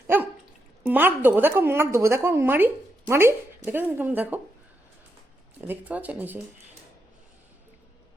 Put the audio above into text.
মার দেবো, দেখো মার দেবো, দেখো মারি মারি, দেখেছেন কেমন, দেখো দেখতে পাচ্ছেন এই যে।